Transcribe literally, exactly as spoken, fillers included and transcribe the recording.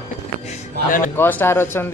ଆମ କୋ ଷ୍ଟାର ଅଛନ୍ତି।